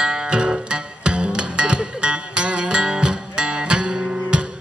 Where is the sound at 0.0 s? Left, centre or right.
Centre.